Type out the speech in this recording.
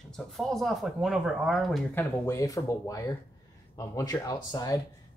So it falls off like 1 over R when you're kind of away from a wire. Once you're outside.